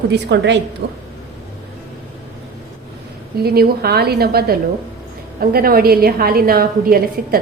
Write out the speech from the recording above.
ಕುದಿಸ್ಕೊಂಡ್ರೆ ಆಯಿತು. ಇಲ್ಲಿ ನೀವು ಹಾಲಿನ ಬದಲು ಅಂಗನವಾಡಿಯಲ್ಲಿ ಹಾಲಿನ ಹುಡಿಯೆಲ್ಲ ಸಿಗ್ತದೆ.